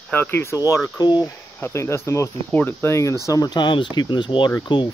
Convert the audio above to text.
How it keeps the water cool. I think that's the most important thing in the summertime, is keeping this water cool.